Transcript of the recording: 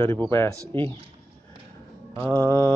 3000 PSI.